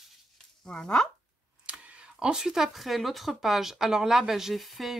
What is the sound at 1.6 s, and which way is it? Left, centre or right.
Camera, right.